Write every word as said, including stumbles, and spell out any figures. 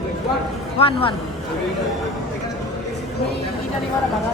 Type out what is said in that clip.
One one.